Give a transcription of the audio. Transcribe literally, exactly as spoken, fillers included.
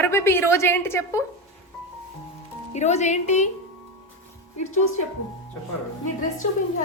Baby, ఈ రోజు ఏంటి చెప్పు. ఈరోజు ఏంటి? ఇటు చూసి చెప్పు. చెప్పాలి. నీ డ్రెస్ చూపించాలి.